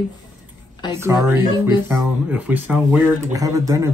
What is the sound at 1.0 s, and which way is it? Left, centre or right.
Speech, centre.